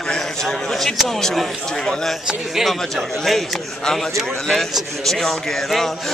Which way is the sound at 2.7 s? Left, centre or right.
Centre.